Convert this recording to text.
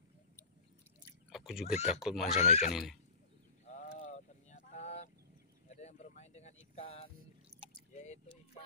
Aku juga takut main sama ikan ini. Oh, ternyata ada yang bermain dengan ikan, yaitu ikan.